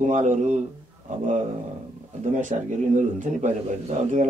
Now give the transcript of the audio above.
कुमालहरू अब दमाई सार्कीहरू यिनीहरू हुन्छ नि पहिला पहिला त। अब।